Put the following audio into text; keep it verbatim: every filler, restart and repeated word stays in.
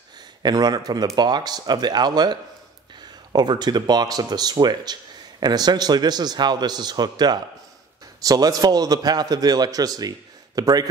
and run it from the box of the outlet over to the box of the switch. And essentially this is how this is hooked up. So let's follow the path of the electricity. The breaker